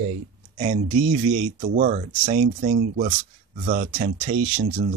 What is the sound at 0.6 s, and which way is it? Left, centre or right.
Speech, centre.